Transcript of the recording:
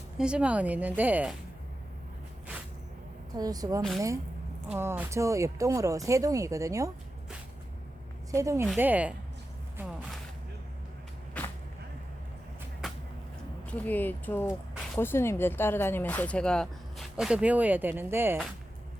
현수막은 있는데 찾을 수가 없네. 저 옆동으로 세 동이거든요. 세 동인데 저기 저 고수님들 따라다니면서 제가 얻어 배워야 되는데.